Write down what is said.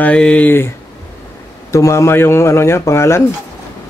Ay tumama yung ano niya, pangalan.